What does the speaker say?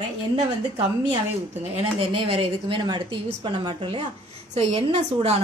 எண்ணெய் வந்து கம்மியாகவே ஊற்றுங்க. ஏன்னா இந்த எண்ணெயை வேறு எதுக்குமே நம்ம அடுத்து யூஸ் பண்ண மாட்டோம் இல்லையா? ஸோ எண்ணெய் சூடான.